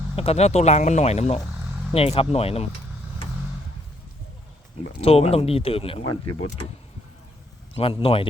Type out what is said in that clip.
มันก็ตัวรางมันหน่อยนำเนาะ ใหญ่ครับหน่อยนำ โซ่มันต้องดีเติบเนี่ย มันสิบ่ตก มันหน่อย